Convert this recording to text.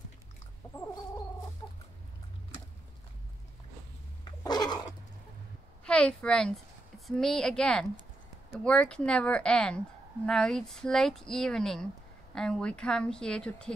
Hey friends, it's me again. The work never ends. Now it's late evening and we come here to take